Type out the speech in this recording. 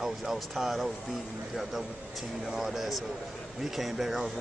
I was tired, I was beaten, got double teamed and all that. So when he came back, I was